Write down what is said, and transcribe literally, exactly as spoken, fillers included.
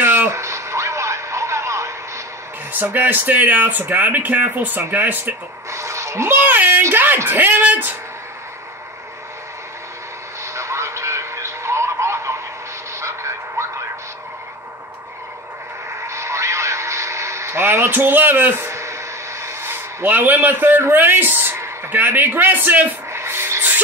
Go. Okay, some guys stayed out, so gotta be careful. Some guys stay. Oh. Martin, god damn it! Number oh two is blowing a block on you. Okay, we're clear. Alright, I'm up to eleventh. Will I win my third race? I gotta be aggressive.